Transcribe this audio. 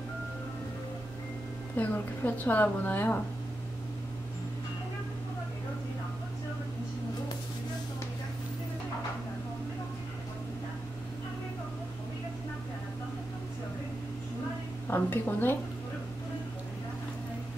왜 그렇게 쳐다보나요? 안 피곤해?